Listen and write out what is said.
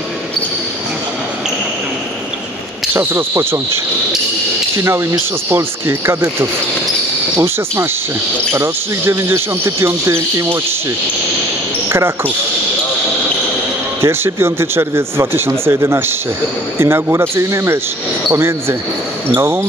Czas rozpocząć finały Mistrzostw Polski kadetów U16, rocznik 95 i młodsi, Kraków. 1-5 czerwiec 2011. Inauguracyjny mecz pomiędzy Nową